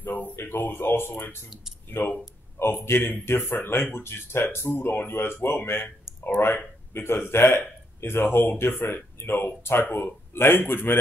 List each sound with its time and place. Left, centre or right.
0.0 s a man's voice: left
9.2 s speech: left